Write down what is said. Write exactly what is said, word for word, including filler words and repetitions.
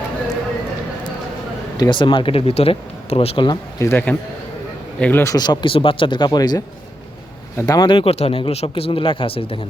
ঠিক আছে, মার্কেটের ভিতরে প্রবেশ করলাম। এই দেখেন, এগুলো সব কিছু বাচ্চাদের কাপড়। এই যে দামাদামি করতে হয় না, এগুলো সব কিছু কিন্তু লেখা আছে, দেখেন।